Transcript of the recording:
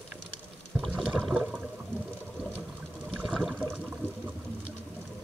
(no speech)